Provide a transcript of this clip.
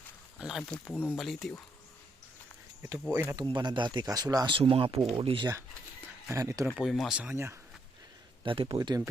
Ang laki po puno ng baliti oh. Ito po ay natumba na dati kaso lang sumanga po uli siya. Ayan, ito na po yung mga sanga niya. Dati po ito yung